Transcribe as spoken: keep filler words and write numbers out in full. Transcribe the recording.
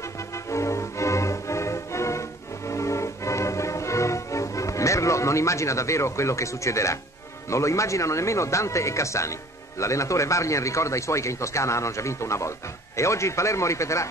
Merlo non immagina davvero quello che succederà. Non lo immaginano nemmeno Dante e Cassani. L'allenatore Varglien ricorda ai suoi che in Toscana hanno già vinto una volta. E oggi il Palermo ripeterà.